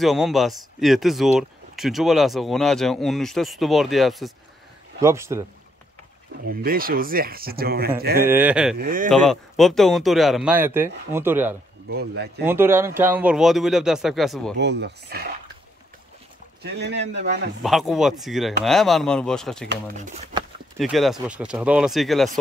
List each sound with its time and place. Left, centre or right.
0.0 s speech: centre
6.4 s speech: right
8.2 s speech: centre
8.7 s speech: right
9.1 s speech: centre
11.9 s speech: right
12.4 s speech: centre
14.6 s speech: right
16.6 s speech: right
17.6 s speech: centre
20.0 s speech: right
20.8 s speech: centre